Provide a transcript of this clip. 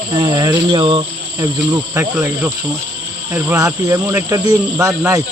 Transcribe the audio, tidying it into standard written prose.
হ্যাঁ, হেরে নিয়েও একজন লোক থাকতে লাগে সবসময়। এরপর হাতি এমন একটা দিন বাদ নাই।